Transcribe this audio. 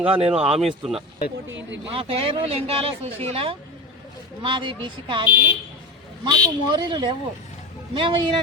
నేను హామీ ఇస్తున్నా. మా పేరు లింగాల సుశీల, మాది బీసీ కాలనీ. మాకు మోరీలు లేవు. మేము ఈయన.